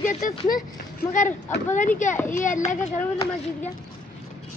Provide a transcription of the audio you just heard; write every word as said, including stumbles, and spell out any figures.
गया था इसमें, मगर अब पता नहीं क्या, ये अल्लाह का करम है तो मैं जीत गया।